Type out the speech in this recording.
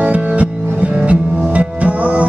(no speech)